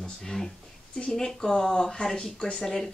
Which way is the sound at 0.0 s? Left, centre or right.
Centre.